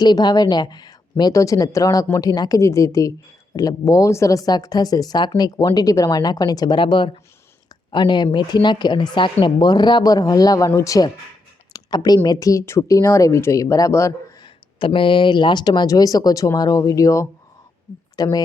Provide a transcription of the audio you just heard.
ભાવે ને. મેં તો છે ને 3 મુઠ્ઠી નાખી દીધી હતી, એટલે બહુ સરસ શાક થશે. શાકની ક્વોન્ટિટી પ્રમાણે નાખવાની છે, બરાબર. અને મેથી નાખી અને શાકને બરાબર હલાવવાનું છે. આપણી મેથી છૂટી ન રહેવી જોઈએ, બરાબર. તમે લાસ્ટમાં જોઈ શકો છો મારો વીડિયો. તમે.